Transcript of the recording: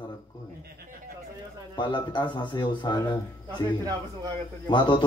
Sarap ko eh. Palapit, sasayaw sana. Sige. Matuto.